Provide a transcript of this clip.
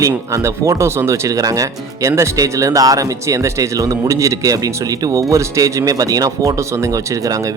அந்த ஃபோட்டோஸ் வந்து வச்சுருக்கிறாங்க. எந்த ஸ்டேஜ்லேருந்து ஆரம்பித்து எந்த ஸ்டேஜில் வந்து முடிஞ்சிருக்கு அப்படின்னு சொல்லிட்டு ஒவ்வொரு ஸ்டேஜுமே பார்த்தீங்கன்னா ஃபோட்டோஸ் வந்து இங்கே வச்சுருக்கிறாங்க.